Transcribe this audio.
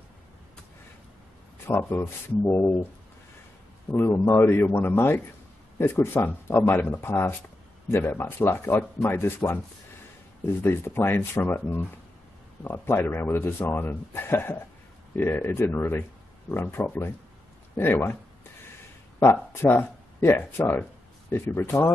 Type of small little motor you want to make. It's good fun. I've made them in the past, never had much luck. I made this one. These are the plans from it, and I played around with the design, and yeah, it didn't really run properly. Anyway, but yeah, so if you're retired,